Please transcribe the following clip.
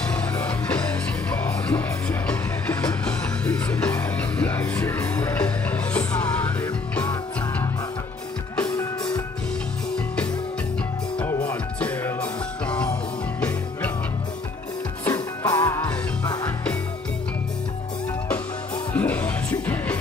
Oh, until I'm strong enough to fight back.